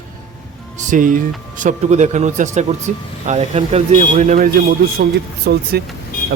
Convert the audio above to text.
সেই সবটুকু দেখানোর চেষ্টা করছি। আর এখানকার যে হরিনামের যে মধুর সঙ্গীত চলছে।